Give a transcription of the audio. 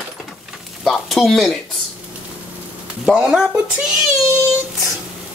About 2 minutes. Bon appetit!